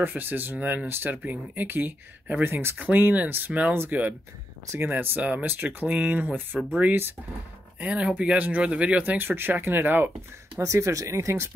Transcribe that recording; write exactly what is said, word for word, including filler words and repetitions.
Surfaces, and then instead of being icky, everything's clean and smells good. Once again, that's uh, Mister Clean with Febreze, and I hope you guys enjoyed the video. Thanks for checking it out. Let's see if there's anything